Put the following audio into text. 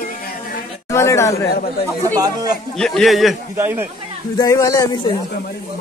वाले डाल रहे हैं। ये विदाई वाले अभी से।